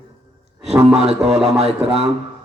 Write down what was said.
সম্মানিত ওলামায়ে কেরাম।